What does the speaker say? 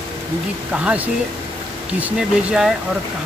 क्योंकि कहाँ से किसने भेजा है और कहाँ।